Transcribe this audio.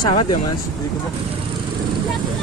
Pesawat ya, Mas.